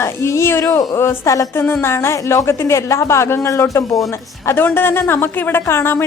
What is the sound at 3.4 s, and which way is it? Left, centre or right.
Speech, left.